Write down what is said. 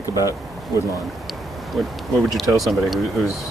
About Woodlawn? What would you tell somebody who's